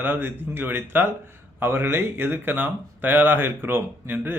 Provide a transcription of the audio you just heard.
யாராவது தீங்கு விளைத்தால் அவர்களை எதிர்க்க நாம் தயாராக இருக்கிறோம் என்று.